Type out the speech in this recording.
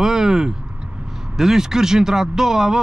Bă! De nu-i scârci într-a doua, bă,